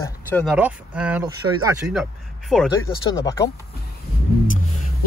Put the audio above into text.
Turn that off and I'll show you. Actually, no, before I do, let's turn that back on.